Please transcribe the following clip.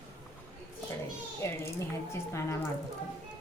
ಎಳ್ಳೆಣ್ಣೆ ಹಚ್ಚಿ ಸ್ನಾನ ಮಾಡಬೇಕು.